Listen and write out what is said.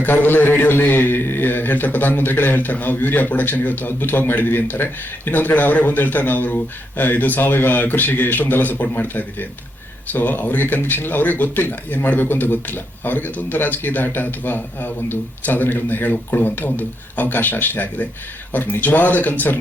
ಸರ್ಕಾರದಲ್ಲೇ ರೇಡಿಯೋಲ್ಲಿ ಹೇಳ್ತಾರೆ, ಪ್ರಧಾನಮಂತ್ರಿಗಳೇ ಹೇಳ್ತಾರೆ, ನಾವು ಯೂರಿಯಾ ಪ್ರೊಡಕ್ಷನ್ ಇವತ್ತು ಅದ್ಭುತವಾಗಿ ಮಾಡಿದೀವಿ ಅಂತಾರೆ. ಇನ್ನೊಂದ್ ಕಡೆ ಅವರೇ ಬಂದು ಹೇಳ್ತಾರೆ, ನಾವು ಇದು ಸಾವಯವ ಕೃಷಿಗೆ ಎಷ್ಟೊಂದೆಲ್ಲ ಸಪೋರ್ಟ್ ಮಾಡ್ತಾ ಇದೀವಿ ಅಂತ. ಸೊ ಅವ್ರಿಗೆ ಕನ್ವಿಕ್ಷನ್ ಇಲ್ಲ, ಅವ್ರಿಗೆ ಗೊತ್ತಿಲ್ಲ ಏನ್ ಮಾಡ್ಬೇಕು ಅಂತ ಗೊತ್ತಿಲ್ಲ. ಅವ್ರಿಗೆ ಅದೊಂದು ರಾಜಕೀಯದ ಆಟ ಅಥವಾ ಒಂದು ಸಾಧನೆಗಳನ್ನ ಹೇಳಿಕೊಳ್ಳುವಂತ ಒಂದು ಅವಕಾಶ ಅಷ್ಟೇ ಆಗಿದೆ. ಅವ್ರ ನಿಜವಾದ ಕನ್ಸರ್ನ್.